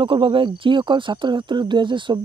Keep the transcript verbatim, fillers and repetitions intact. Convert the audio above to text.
বাবে যিসকল ছাত্ৰ ছাত্ৰীৰ দুহেজাৰ।